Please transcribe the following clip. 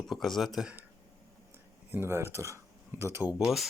Показати інвертор Dotobos.